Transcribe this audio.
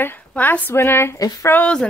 Last winter, it froze.